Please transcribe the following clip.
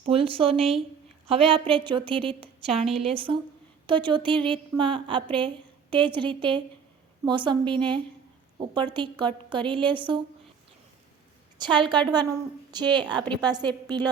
ભૂલશો નહીં. હવે આપણે ચોથી રીત જાણી લેશું. તો ચોથી રીતમાં આપણે તે જ રીતે મોસંબીને ઉપરથી કટ કરી લેશું. છાલ કાઢવાનું જે આપણી પાસે પીલર.